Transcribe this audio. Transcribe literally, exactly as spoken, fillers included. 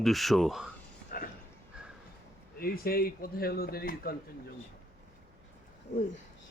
দৃশ্য। এই সেই কোথায় হলো দেরি কাঞ্চনজঙ্ঘা। ওই।